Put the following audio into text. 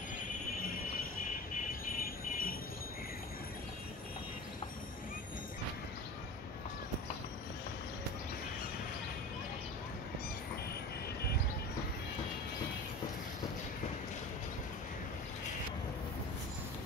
(no speech)